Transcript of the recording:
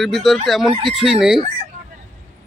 এর ভিতরে তেমন কিছুই নেই।